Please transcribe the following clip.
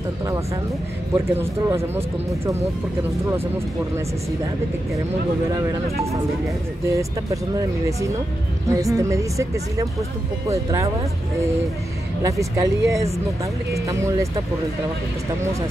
Están trabajando porque nosotros lo hacemos con mucho amor, porque nosotros lo hacemos por necesidad de que queremos volver a ver a nuestros familiares. De esta persona, de mi vecino, me dice que sí le han puesto un poco de trabas. La fiscalía es notable que está molesta por el trabajo que estamos haciendo.